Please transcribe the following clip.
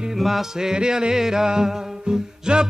Más cerealera. Ya.